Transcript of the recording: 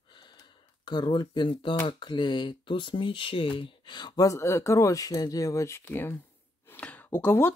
Король пентаклей, туз мечей. Короче, девочки, у кого-то